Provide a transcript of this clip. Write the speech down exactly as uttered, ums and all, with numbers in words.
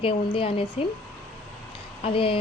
ఉంది అనేసి. అది.